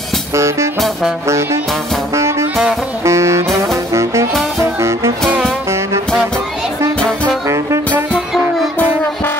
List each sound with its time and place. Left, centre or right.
0.3 s music: right
3.1 s saxophone: right
3.7 s brass instrument: right
4.6 s music: right
7.4 s saxophone: right